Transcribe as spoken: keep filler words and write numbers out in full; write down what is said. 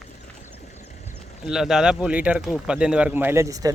దాదాపు లీటర్కు పద్దెనిమిది వరకు మైలేజ్ ఇస్తుంది.